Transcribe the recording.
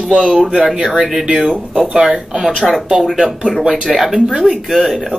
Load that I'm getting ready to do. Okay, I'm gonna try to fold it up and put it away today. I've been really good.